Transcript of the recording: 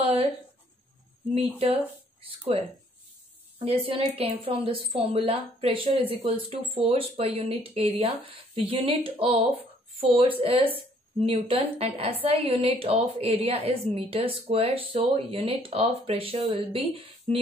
Per meter square. This unit came from this formula, pressure is equals to force per unit area. The unit of force is Newton and SI unit of area is meter square. So unit of pressure will be